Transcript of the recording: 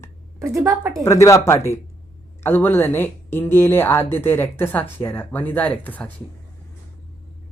പ്രതിഭ പട്ടേൽ. പ്രതിഭ പാട്ടീൽ. അതുപോലെ തന്നെ ഇന്ത്യയിലെ ആദ്യത്തെ രക്തസാക്ഷി ആരാ? വനിതാ രക്തസാക്ഷി.